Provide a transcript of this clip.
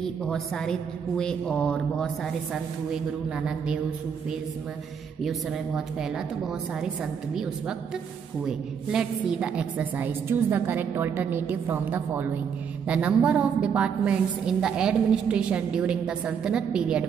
बहुत सारे हुए और बहुत सारे संत हुए। गुरु नानक देव, सूफिज्म भी उस समय बहुत फैला, तो बहुत सारे संत भी उस वक्त हुए। Let's see the exercise. Choose the correct alternative from the following. The number of departments in the administration during the Sultanate period.